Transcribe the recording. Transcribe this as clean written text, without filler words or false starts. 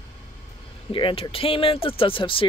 Your entertainment. This does have